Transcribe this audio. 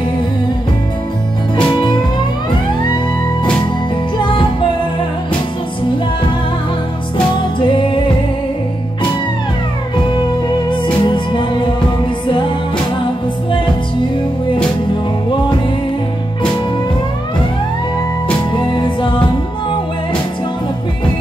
The clappers just last all day. Since my love is up, has left you with no warning. Yes, I know it's gonna be.